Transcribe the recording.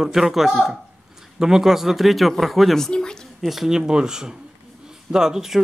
Первоклассника. Думаю, класса до третьего проходим, Снимать. Если не больше. Да, тут еще.